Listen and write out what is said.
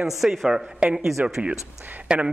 And safer and easier to use. And I'm